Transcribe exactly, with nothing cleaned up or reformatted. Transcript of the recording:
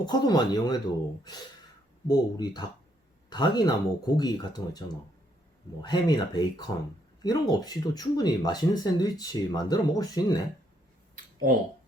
아보카도만 이용해도 뭐 우리 닭, 닭이나 뭐 고기 같은 거 있잖아. 뭐 햄이나 베이컨 이런 거 없이도 충분히 맛있는 샌드위치 만들어 먹을 수 있네. 어.